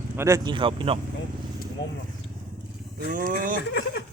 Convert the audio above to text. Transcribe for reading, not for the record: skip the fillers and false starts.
มาเด้อกินข้าวพี่น้อง งมเออ